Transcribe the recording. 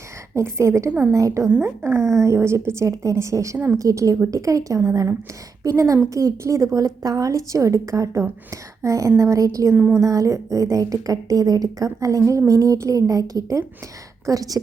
Mix ചെയ്തിട്ട് നന്നായിട്ടൊന്ന് യോജിപ്പിച്ചെടുത്തതിന് ശേഷം നമുക്ക് ഇഡ്ഡലി കൂട്ടി കഴിക്കാവുന്നതാണ്. പിന്നെ നമുക്ക് ഇഡ്ഡലി ഇതുപോലെ താളിച്ചും എടുക്കാം കേട്ടോ. എന്താ പറയുക, ഇഡ്ഡലി ഒന്ന് 3-4 ഇതായിട്ട് കട്ട് ചെയ്തെടുക്കാം. അല്ലെങ്കിൽ മിനി ഇഡ്ഡലി ഉണ്ടാക്കിയിട്ട് കുറച്ച്.